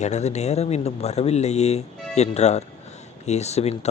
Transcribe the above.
எனது நேரம் இன்னும் வரவில்லையே என்றார். இயேசுவின்.